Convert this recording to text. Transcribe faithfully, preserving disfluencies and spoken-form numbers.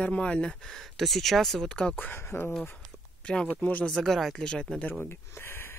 Нормально, то сейчас вот как э, прям вот можно загорать, лежать на дороге.